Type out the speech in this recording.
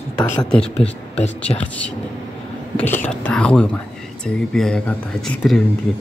Далаа дээр барьж явах жишээ нь. Ингээл одоо агуу юм аа. За, би яг одоо ажил дээр ирэн тэгээд.